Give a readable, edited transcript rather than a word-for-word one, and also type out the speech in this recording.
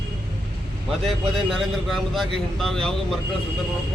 ಪದೇ ಪದೇ ನರೇಂದ್ರ ಗ್ರಾಮದಾಗ ಇಂಥವು ಯಾವುದು ಮರ್ಕಳ ಸಂದರ್ಭ.